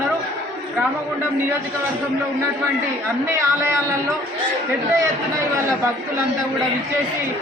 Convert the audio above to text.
రామగుండం నియోజకవర్గంలో ఉన్నటువంటి అన్ని ఆలయాలలో పెద్ద ఎత్తున ఇవాళ భక్తులంతా కూడా విచ్చేసి.